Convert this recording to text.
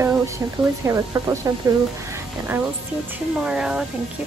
Shampoo his hair with purple shampoo, and I will see you tomorrow. Thank you.